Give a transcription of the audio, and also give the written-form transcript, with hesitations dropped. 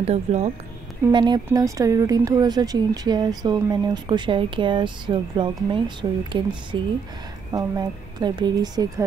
The vlog. मैंने अपना study routine थोड़ा सा चेंज किया है, सो मैंने उसको शेयर किया है इस व्लॉग में। So you can see मैं लाइब्रेरी से घर।